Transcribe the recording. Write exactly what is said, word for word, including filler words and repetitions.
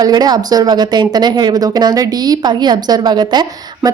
ಒಳಗಡೆ ಅಬ್ಸರ್ವ್ ಆಗುತ್ತೆ ಅಂತಲೇ ಹೇಳ್ಬೋದು, ಓಕೆನಾ? ಅಂದರೆ ಡೀಪ್ ಆಗಿ ಅಬ್ಸರ್ವ್ ಆಗುತ್ತೆ. ಮತ್ತು.